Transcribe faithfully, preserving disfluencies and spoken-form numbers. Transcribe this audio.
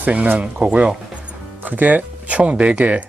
수 있는 거고요. 그게 총 네 개.